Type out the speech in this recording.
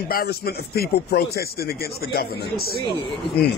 Embarrassment of people protesting against the governance.